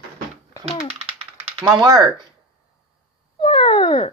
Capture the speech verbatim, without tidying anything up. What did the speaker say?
Come on. Come on, work. Work.